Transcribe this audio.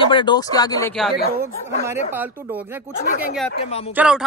बड़े डॉग्स के आगे लेके आ गए। डॉग्स हमारे पालतू डॉग्स हैं, कुछ नहीं कहेंगे आपके मामू। चलो उठा।